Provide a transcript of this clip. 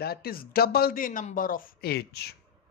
That is double the number of age.